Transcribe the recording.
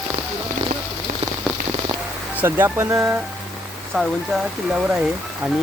सध्या आपण साळवणच्या किल्ल्यावर आहे आणि.